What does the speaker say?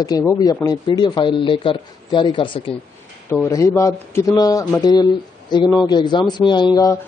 सकें, वो भी अपनी PDF file लेकर तैयारी कर सकें। तो रही बात कितना मटेरियल इग्नू के एग्ज़ाम्स में आएगा।